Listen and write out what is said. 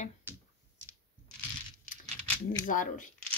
Zaruri.